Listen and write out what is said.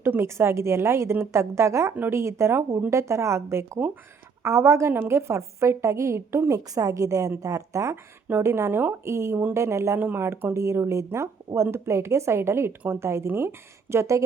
Mix ಆಗಿದೆಯಲ್ಲ, ಇದನ್ನು ತೆಗೆದಾಗ ನೋಡಿ ಈ ಥರ ಉಂಡೆ ಥರ ಆಗಬೇಕು. ಆವಾಗ ನಮಗೆ ಪರ್ಫೆಕ್ಟಾಗಿ ಹಿಟ್ಟು ಮಿಕ್ಸ್ ಆಗಿದೆ ಅಂತ ಅರ್ಥ. ನೋಡಿ, ನಾನು ಈ ಉಂಡೆನೆಲ್ಲನೂ ಮಾಡ್ಕೊಂಡು ಈರುಳ್ಳಿದನ್ನ ಒಂದು ಪ್ಲೇಟ್ಗೆ ಸೈಡಲ್ಲಿ ಇಟ್ಕೊತಾ ಇದ್ದೀನಿ. ಜೊತೆಗೆ.